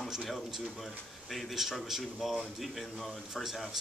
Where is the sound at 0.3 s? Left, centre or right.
Centre.